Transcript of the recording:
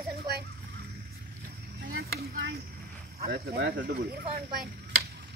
Point. Bias Red Bull. Irfan point.